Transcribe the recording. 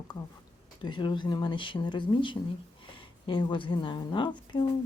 Рукав. Тобто тут він у мене ще не розмічений. Я його згинаю навпіл.